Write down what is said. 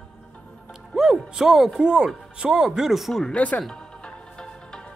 Woo! So cool, so beautiful. Listen.